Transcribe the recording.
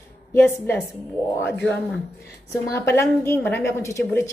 Yes, bless. Wow, drama. So mga palangging, marami akong chichiburichi.